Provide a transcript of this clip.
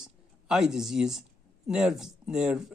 Eye disease, nerve.